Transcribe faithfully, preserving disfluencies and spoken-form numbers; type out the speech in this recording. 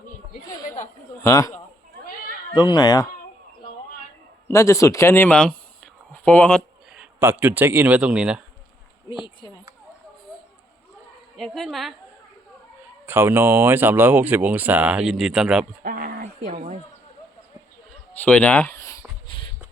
ฮะ ตรงไหนอ่ะ น่าจะสุดแค่นี้มั้ง เพราะว่าเขาปักจุดเช็คอินไว้ตรงนี้นะ มีอีกใช่ไหมอย่าขึ้นมา เขาน้อย สามร้อยหกสิบ องศา ยินดีต้อนรับ อ่าเสียวเว้ย สวยนะ